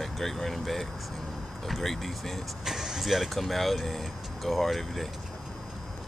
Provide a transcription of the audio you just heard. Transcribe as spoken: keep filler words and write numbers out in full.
Great running backs and a great defense. You just gotta come out and go hard every day.